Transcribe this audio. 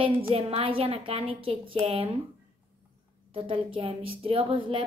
Μπεντζεμά για να κάνει και chem. Total Chemistry. Όπως βλέπετε.